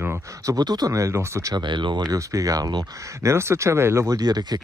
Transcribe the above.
Soprattutto nel nostro cervello, voglio spiegarlo. Nel nostro cervello vuol dire che